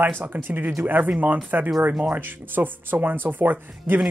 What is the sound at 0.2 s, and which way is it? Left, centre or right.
Speech, right.